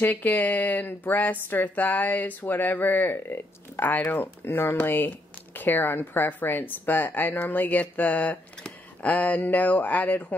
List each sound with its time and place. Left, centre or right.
0.0 s a woman's voice: left